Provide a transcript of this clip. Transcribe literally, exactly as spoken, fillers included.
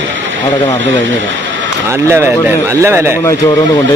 അതൊക്കെ നടന്നു കഴിഞ്ഞതാ. നല്ല വില, നല്ല വില. മൂന്നാഴ്ച ഓരോന്ന് കൊണ്ടുപോയി.